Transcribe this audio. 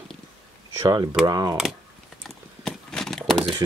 Charlie Brown. Coisas.